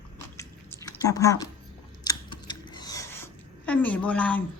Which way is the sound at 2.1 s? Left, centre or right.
Centre.